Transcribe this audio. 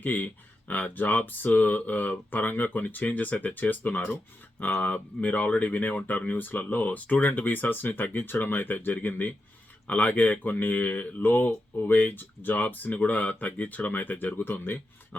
Jobs పరంగా కొన్ని changes అయితే చేస్తున్నారు. మీరు ఆల్రెడీ వినే ఉంటారు న్యూస్లలో. స్టూడెంట్ వీసాస్ని తగ్గించడం అయితే జరిగింది. అలాగే కొన్ని లో వేజ్ జాబ్స్ని కూడా తగ్గించడం అయితే జరుగుతుంది.